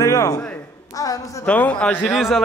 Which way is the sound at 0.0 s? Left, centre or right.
Left.